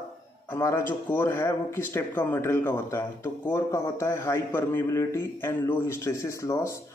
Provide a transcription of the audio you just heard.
हमारा जो कोर है वो किस टाइप का मटेरियल का होता है? तो कोर का होता है high permeability and low hysteresis loss.